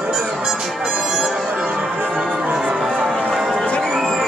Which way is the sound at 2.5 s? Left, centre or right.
Right.